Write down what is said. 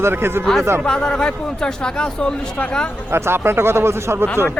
খেজুর গুড়ের দাম? বাজারে ভাই 50 টাকা, 40 টাকা। আচ্ছা, আপনারটা কত বলছে সর্বোচ্চ?